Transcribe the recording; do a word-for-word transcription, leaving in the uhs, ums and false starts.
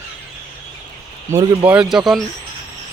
মুরগির বয়স যখন।